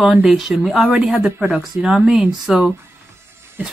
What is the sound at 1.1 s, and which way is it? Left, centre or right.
Speech, centre.